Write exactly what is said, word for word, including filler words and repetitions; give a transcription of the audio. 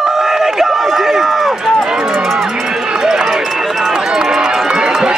Elena, go, Elena!